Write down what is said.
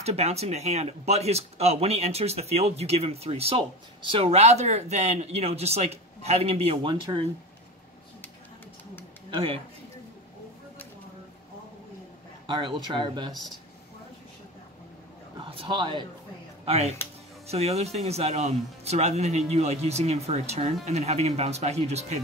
To bounce him to hand, but his when he enters the field, you give him 3 soul. So rather than, you know, just like having him be a one turn. Okay. All right, we'll try our best. Oh, it's hot. All right. So the other thing is that so rather than you like using him for a turn and then having him bounce back, you just pay.